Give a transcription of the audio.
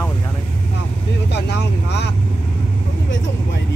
ห้องสินค้าเลย อ้าวพี่มาจอดหน้าห้องสินค้า ก็พี่ไปส่งไวดี